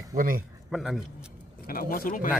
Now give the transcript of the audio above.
วันนี้มันอัน เอาหัวสูงลงไป